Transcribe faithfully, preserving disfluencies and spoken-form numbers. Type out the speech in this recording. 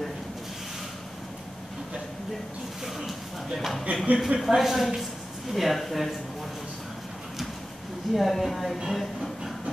で、最初に月でやったやつのもう一つ。肘上げないで。